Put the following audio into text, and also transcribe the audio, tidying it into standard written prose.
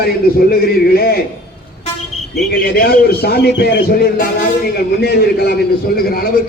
என்று சொல்லுகிறீர்களே, நீங்கள் எதையாவது ஒரு சாமி பெயரை சொல்லியிருந்தாலாவது நீங்கள் முன்னேறி இருக்கலாம் என்று சொல்லுகிற அளவுக்கு.